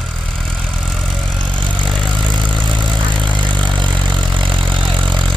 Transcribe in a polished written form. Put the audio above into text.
(no speech)